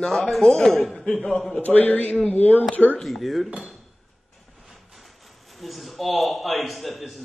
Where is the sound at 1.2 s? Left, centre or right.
Left.